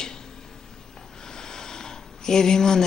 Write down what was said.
Եվ հիմա։